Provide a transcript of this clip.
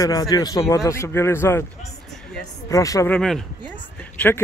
Radio Sloboda su bili zajedno. Jeste. Prošla vremena. Jeste. Čekaj.